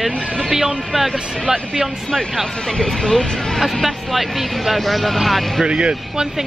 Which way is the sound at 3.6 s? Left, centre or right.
Centre.